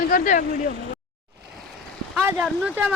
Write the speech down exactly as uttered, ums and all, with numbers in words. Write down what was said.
કરજો એક વિડીયો. આ ઝરણું છે.